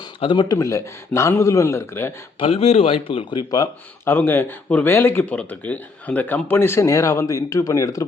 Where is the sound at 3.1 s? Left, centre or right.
Left.